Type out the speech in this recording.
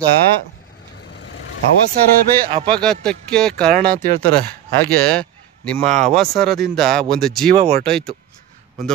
ಈಗ ಅವಸರವೇ ಅಪಘಾತಕ್ಕೆ ಕಾರಣ ಅಂತ ಹೇಳ್ತಾರೆ. ಹಾಗೆ ನಿಮ್ಮ ಅವಸರದಿಂದ ಒಂದು ಜೀವ ಹೊರಟೋಯ್ತು. ಒಂದು.